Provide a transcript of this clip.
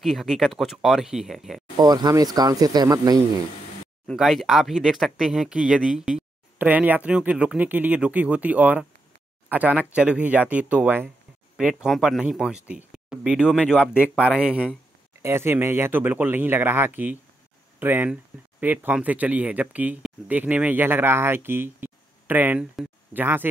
की हकीकत कुछ और ही है और हम इस कारण से सहमत नहीं हैं। गाइज, आप ही देख सकते हैं कि यदि ट्रेन यात्रियों के रुकने के लिए रुकी होती और अचानक चल भी जाती तो वह प्लेटफॉर्म पर नहीं पहुंचती। वीडियो में जो आप देख पा रहे हैं, ऐसे में यह तो बिल्कुल नहीं लग रहा कि ट्रेन प्लेटफॉर्म से चली है, जबकि देखने में यह लग रहा है कि ट्रेन जहां से।